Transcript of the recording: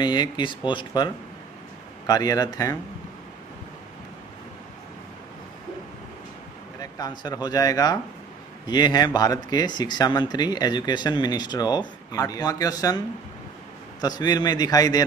ये किस पोस्ट पर कार्यरत हैं? करेक्ट आंसर हो जाएगा ये हैं भारत के शिक्षा मंत्री, education minister of India. आठवां क्वेश्चन, तस्वीर में दिखाई दे।